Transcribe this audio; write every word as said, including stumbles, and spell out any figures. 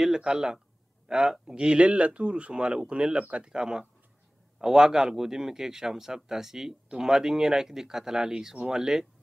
Kalla gilella turu sumala uknella katikama awagal godim kek shamsab tasi tumadingena ikdi katalali sumale.